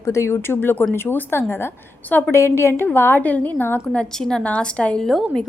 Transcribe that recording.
లేకపోతే యూట్యూబ్లో కొన్ని చూస్తాం కదా. సో అప్పుడు ఏంటి అంటే వాటిల్ని నాకు నచ్చిన నా స్టైల్లో మీకు.